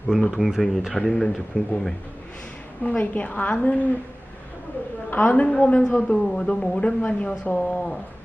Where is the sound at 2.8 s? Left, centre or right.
Left.